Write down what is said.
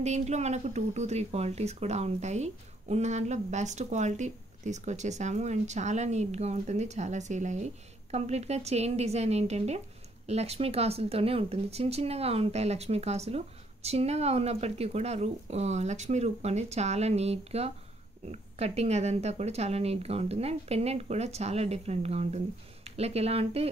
దీంట్లో మనకు 2 to 3 qualities కూడా ఉంటాయి. ఉన్న దాంట్లో బెస్ట్ క్వాలిటీ తీసుకొచ్చేసాము. అండ్ చాలా నీట్గా ఉంటుంది, చాలా సేల్ అయ్యాయి. కంప్లీట్గా చైన్ డిజైన్ ఏంటంటే లక్ష్మీ కాసులతోనే ఉంటుంది. చిన్న చిన్నగా ఉంటాయి లక్ష్మీ కాసులు. చిన్నగా ఉన్నప్పటికీ కూడా లక్ష్మీ రూపం అనేది చాలా నీట్గా, కటింగ్ అదంతా కూడా చాలా నీట్గా ఉంటుంది. అండ్ పెండెంట్ కూడా చాలా డిఫరెంట్గా ఉంటుంది. లైక్ ఎలా అంటే